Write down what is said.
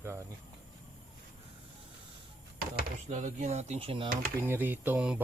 Organic. Tapos lalagyan natin siya ng piniritong.